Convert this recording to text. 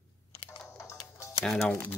I don't